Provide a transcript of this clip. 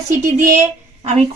City দিয়ে আমি।